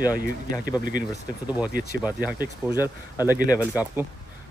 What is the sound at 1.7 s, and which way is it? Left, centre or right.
Speech, right.